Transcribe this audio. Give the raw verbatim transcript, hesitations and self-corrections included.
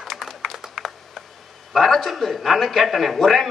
வர சொல்லு, நான் கேட்டனே ஒரே.